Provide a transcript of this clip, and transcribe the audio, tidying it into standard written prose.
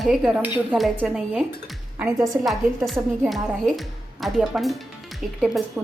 हे गरम दूध घालायचं नाही आहे आणि जसं लागेल तसं मी घेणार आहे. आधी आपण 1 टेबलस्पून.